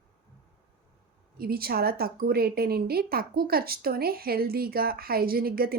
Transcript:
ఇవి చాలా తక్కువ రేటేనండి. తక్కువ ఖర్చుతోనే హెల్తీగా, హైజీనిక్గా.